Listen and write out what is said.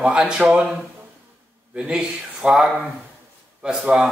Mal anschauen, wenn nicht, fragen, was wir.